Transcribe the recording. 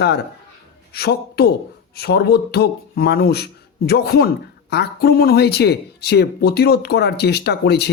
তার শক্ত সর্বোত্থক মানুষ। যখন আক্রমণ হয়েছে সে প্রতিরোধ করার চেষ্টা করেছে।